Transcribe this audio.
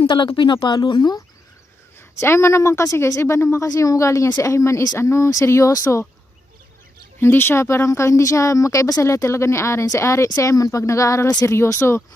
Talaga pinapalo, no? Si Ayman naman kasi guys, iba naman kasi yung ugali niya. Si Ayman is ano, seryoso. Hindi siya magkaiba sila talaga ni Aren. Si Ayman pag nag-aaral, seryoso.